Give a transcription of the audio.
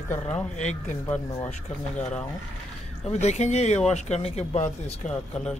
कर रहा हूँ, एक दिन बाद मैं वॉश करने जा रहा हूँ। अभी देखेंगे ये वॉश करने के बाद इसका कलर।